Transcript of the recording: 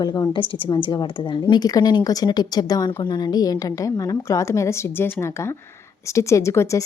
ఉంటే స్టిచ్ మంచిగా పడుతుందండి. మీకు ఇక్కడ నేను ఇంకో చిన్న టిప్ చెప్దాం అనుకుంటున్నానండి. ఏంటంటే మనం క్లాత్ మీద స్టిచ్ చేసినాక స్టిచ్ ఎడ్జ్కి వచ్చేసి.